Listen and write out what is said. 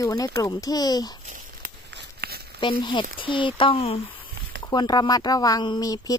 อยู่ในกลุ่มที่ เป็นเห็ดที่ต้อง ควรระมัดระวังมีพิษ